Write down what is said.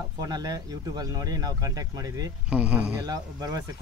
ಫೋನಲ್ಲೇ ಯೂಟ್ಯೂಬಲ್ಲಿ ನೋಡಿ ನಾವು ಕಾಂಟ್ಯಾಕ್ಟ್ ಮಾಡಿದ್ವಿ. ನಮಗೆಲ್ಲ ಭರವಸೆ.